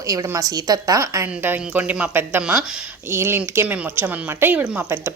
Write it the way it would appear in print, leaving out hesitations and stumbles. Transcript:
ఈవిడ మా సీతత్త అండ్ ఇంకోండి మా పెద్దమ్మ. వీళ్ళ ఇంటికే మేము వచ్చామన్నమాట. ఈవిడ మా పెద్ద.